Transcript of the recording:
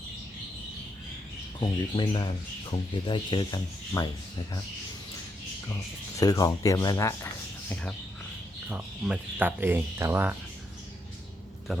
คงอีกไม่นานคงจะได้เจอกันใหม่นะครับ ก็ซื้อของเตรียมไว้แล้วนะครับ ก็ไม่ได้ตัดเองแต่ว่า จะ